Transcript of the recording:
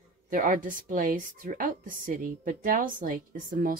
There are displays throughout the city, but Dow's Lake is the most